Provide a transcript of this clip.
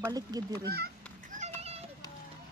Balik gid diri.